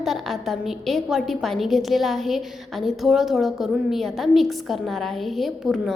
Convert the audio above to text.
तर आता मी एक वाटी पाणी घेतलेलं आहे आणि थोडं थोडं करून मी आता मिक्स करणार आहे हे पूर्ण.